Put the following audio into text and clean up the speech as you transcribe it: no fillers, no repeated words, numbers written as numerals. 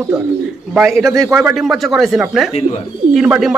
ভাই এটা থেকে কয়বার ডিম বাচ্চা করাইছেন আপনি? তিনবার। তিনবার ডিম।